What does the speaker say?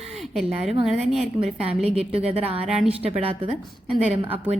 എല്ലാവരും അങ്ങനെ തന്നെയായിരിക്കും. ഒരു family get together ആരാണ് ഇഷ്ടപ്പെടാത്തത്? എന്തായാലും അപ്പു.